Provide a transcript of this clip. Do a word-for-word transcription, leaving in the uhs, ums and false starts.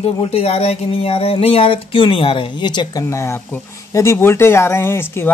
Voltage आ रहे हैं कि नहीं आ रहे हैं, नहीं आ रहे तो क्यों नहीं आ रहे हैं, ये चेक करना है आपको। यदि वोल्टेज आ रहे हैं इसके बाद।